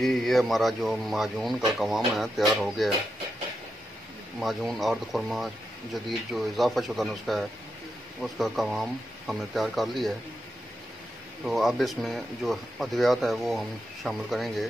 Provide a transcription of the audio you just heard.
ये हमारा जो माजून का कवाम है तैयार हो गया है। माजून आर्द खुरमा जदीद जो इजाफ़ा शुदा नुस्खा है उसका कवाम हमने तैयार कर लिया है। तो अब इसमें जो अद्वियात है वो हम शामिल करेंगे।